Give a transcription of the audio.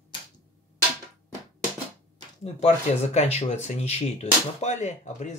Ну и партия заканчивается ничьей, то есть напали, обрезали.